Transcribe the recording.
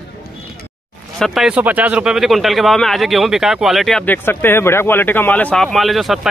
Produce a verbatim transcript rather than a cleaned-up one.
सत्ताईस सौ पचास रुपए प्रति क्विंटल के भाव में आज गेहूं बिका है। क्वालिटी आप देख सकते हैं, बढ़िया क्वालिटी का माल है, साफ माल है जो सत्ताईस।